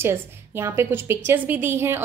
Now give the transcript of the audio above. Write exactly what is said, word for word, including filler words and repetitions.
यहाँ पे कुछ पिक्चर्स भी दी हैं।